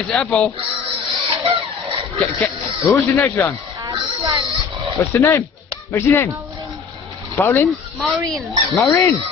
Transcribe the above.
It's Apple. Who's the next one? This one. What's the name? What's your name? Pauline? Maureen. Maureen!